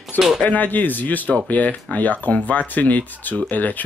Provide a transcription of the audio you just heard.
So energy is used up here and you are converting it to electricity.